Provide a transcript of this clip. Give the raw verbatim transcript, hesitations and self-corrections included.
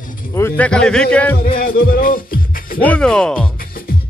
Usted califique. Uno.